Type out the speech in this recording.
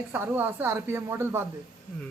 আরও আছে RPM model বাদে।